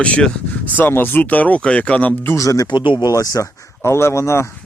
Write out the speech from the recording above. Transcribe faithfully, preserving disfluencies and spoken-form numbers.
Ще сама Зута Рока, яка нам дуже не подобалася, але вона.